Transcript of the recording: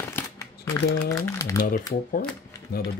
Ta-da! Another 4-part, another